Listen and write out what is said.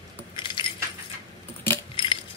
(no speech)